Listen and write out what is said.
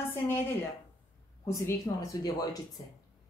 Se nedelja, uzviknule su djevojčice.